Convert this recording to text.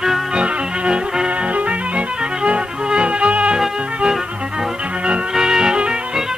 (no speech)